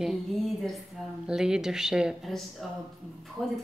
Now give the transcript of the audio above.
Лидерство. Leadership. Входит.